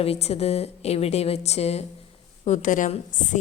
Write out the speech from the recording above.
ശ്രവിച്ചത് എവിടെ വച്ച്? ഉത്തരം സി.